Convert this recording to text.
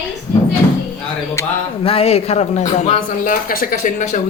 अरे बाबा. नाही, खराब नाही झालं. माणसांना कशा कशा नशा.